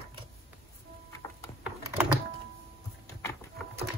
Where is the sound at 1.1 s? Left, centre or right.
Centre.